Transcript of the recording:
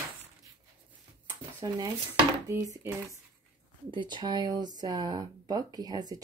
So next, this is the child's book. It has the